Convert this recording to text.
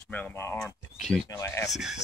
Smell in my armpits. They smell like apple.